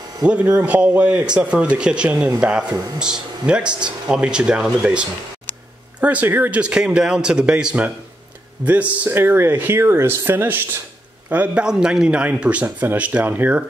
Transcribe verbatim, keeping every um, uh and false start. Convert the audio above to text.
Living room, hallway, except for the kitchen and bathrooms. Next, I'll meet you down in the basement. All right, so here it just came down to the basement. This area here is finished, about ninety-nine percent finished down here.